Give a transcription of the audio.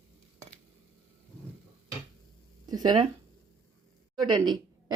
చూసారా? చూడండి.